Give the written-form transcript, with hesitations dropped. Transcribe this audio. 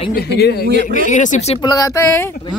Ginasipsip mo lang ata eh.